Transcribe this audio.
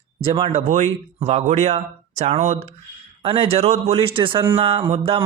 જેમાં ડભોઈ, વાઘોડિયા, ચાણોદ અને જરોદ પોલીસ સ્ટેશનના મુદ્દા.